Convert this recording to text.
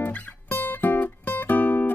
(no speech)